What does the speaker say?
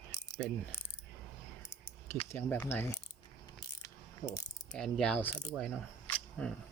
เป็น กรีดเสียงแบบไหน โอ้แกนยาวซะด้วยเนาะ